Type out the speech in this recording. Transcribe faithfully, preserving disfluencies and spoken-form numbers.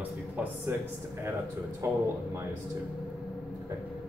Must be plus six to add up to a total of minus two. Okay.